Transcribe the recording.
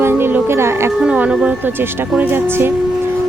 বাহিনীর লোকেরা এখনও অনবরত চেষ্টা করে যাচ্ছে।